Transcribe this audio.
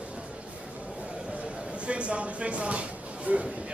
Du fängst an, du fängst an. Schön.